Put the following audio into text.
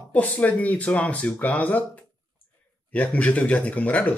Poslední, co vám chci ukázat, jak můžete udělat někomu radost.